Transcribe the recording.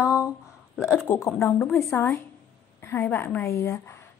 Lợi ích của cộng đồng, đúng hay sai? Hai bạn này.